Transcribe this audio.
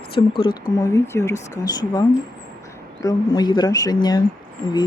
В цьому короткому відео розкажу вам про мої враження від